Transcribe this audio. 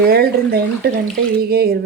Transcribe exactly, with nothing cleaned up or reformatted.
ಏಳರಿಂದ ಎಂಟು ಗಂಟೆ ಹೀಗೆ ಇರಬೇಕು.